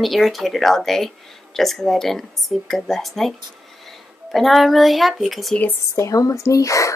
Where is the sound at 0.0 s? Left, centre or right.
Centre.